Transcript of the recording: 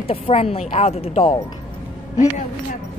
The friendly out of the dog. I know we have.